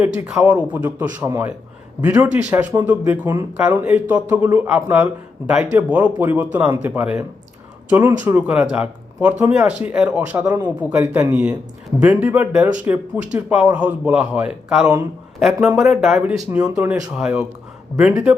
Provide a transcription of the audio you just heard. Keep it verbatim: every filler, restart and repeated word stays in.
এটি খাওয়ার উপযুক্ত সময়। ভিডিওটি শেষ পর্যন্ত দেখুন, কারণ এই তথ্যগুলো আপনার ডায়েটে বড় পরিবর্তন আনতে পারে। চলুন শুরু করা যাক। প্রথমে আসি এর অসাধারণ উপকারিতা নিয়ে। ভেন্ডি বা ঢেঁড়সকে পুষ্টির পাওয়ার হাউস বলা হয়, কারণ এক নম্বরে ডায়াবেটিস নিয়ন্ত্রণে সহায়ক। ভেন্ডিতে।